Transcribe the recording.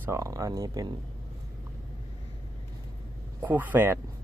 2 อันนี้เป็น คู่แฝด